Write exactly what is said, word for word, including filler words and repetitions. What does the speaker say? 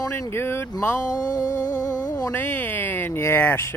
Morning, good morning. Yes.